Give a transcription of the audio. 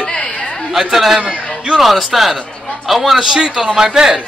I tell him, you don't understand. I want a sheet on my bed.